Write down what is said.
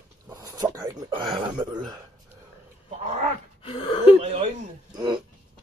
Fuck, jeg har ikke med. Hvad med øl? Fuck! Det mig i øjnene.